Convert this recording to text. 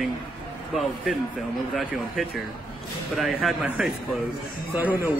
Well, didn't film, it was actually on picture, but I had my eyes closed, so I don't know.